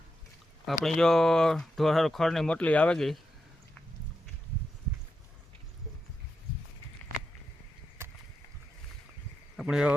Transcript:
આપણી જો ઢોર ખડની મોટલી આવે ગઈ. આપણે.